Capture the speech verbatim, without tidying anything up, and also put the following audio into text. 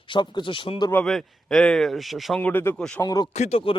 সবকিছু সুন্দরভাবে এ, সংগঠিত সংরক্ষিত করে।